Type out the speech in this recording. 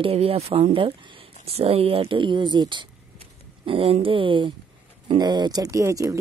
We have found out, so we have to use it. அது வந்து அந்த சட்டியை வச்சு இப்படி.